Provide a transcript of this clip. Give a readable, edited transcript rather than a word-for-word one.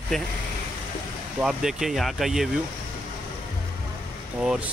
हैं। तो आप देखें यहाँ का ये व्यू। और।